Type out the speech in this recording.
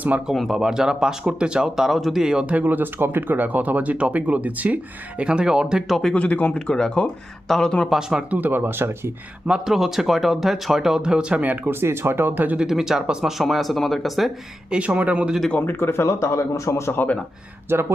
Mark common পাবা। আর যারা পাশ করতে চাও তারাও যদি এই অধ্যায়গুলো জাস্ট কমপ্লিট করে রাখো, অথবা যে টপিকগুলো দিচ্ছি এখান থেকে অর্ধেক টপিকও যদি কমপ্লিট করে রাখো, তাহলে তোমরা পাস মার্ক তুলতে পারবে আশা রাখি। মাত্র হচ্ছে কয়টা অধ্যায়, 6টা অধ্যায় হচ্ছে আমি অ্যাড করছি। এই 6টা অধ্যায় যদি তুমি 4-5 মাস সময় আছে তোমাদের কাছে, এই সময়টার মধ্যে যদি কমপ্লিট করে ফেলো তাহলে কোনো সমস্যা হবে না। যারা